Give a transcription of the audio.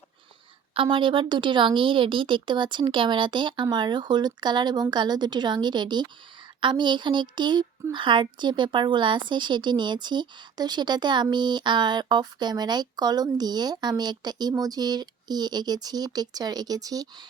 আমার এবার দুটি রঙই রেডি। দেখতে পাচ্ছেন ক্যামেরাতে আমার হলুদ কালার এবং কালো দুটি রঙই রেডি। আমি এখানে একটি হার্ট যে পেপারগুলো আছে সেটি নিয়েছি। তো সেটাতে আমি আর অফ ক্যামেরায় কলম দিয়ে আমি একটা ইমোজির এঁকেছি, টেক্সচার এঁকেছি।